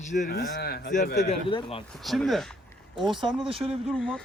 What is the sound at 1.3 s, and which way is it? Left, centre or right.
Speech, centre.